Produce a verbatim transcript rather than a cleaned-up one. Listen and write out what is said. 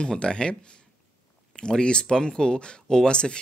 होता है और ये स्पर्म को ओवा से।